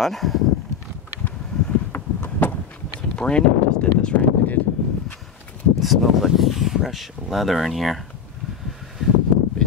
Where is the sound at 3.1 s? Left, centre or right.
Centre.